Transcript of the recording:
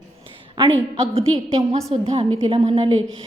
आणि अगदी तेव्हासुद्धा मी तिला म्हणाले.